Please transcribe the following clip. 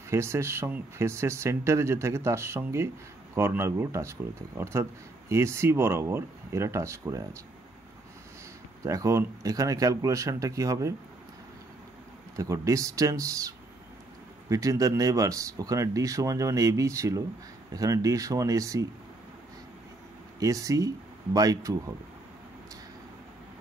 ফেসের সেন্টারে যে থাকে তার সঙ্গে কর্নারগুলো টাচ করে থাকে, অর্থাৎ এসি বরাবর এরা টাচ করে আছে। তো এখন এখানে ক্যালকুলেশনটা কি হবে দেখো, distance between the neighbours, ওখানে ডি সমান যেমন এবি ছিল, এখানে ডি সমান AC, AC by 2 হবে।